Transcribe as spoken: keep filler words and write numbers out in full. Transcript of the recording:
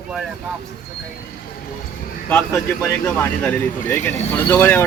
कापसाची पण एकदम हानी झालेली थोडी, आहे की नाही? थोडं जवळ या.